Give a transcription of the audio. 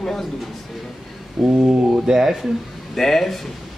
As duas, tá ligado? O DF? DF.